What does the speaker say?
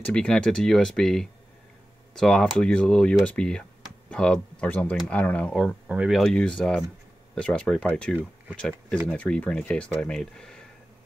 To be connected to USB. So I'll have to use a little USB hub or something. I don't know. Or maybe I'll use this Raspberry Pi 2, which is in a 3D printed case that I made.